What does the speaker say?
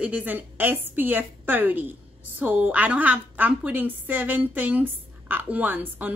It is an SPF 30. So I'm putting 7 things at once on.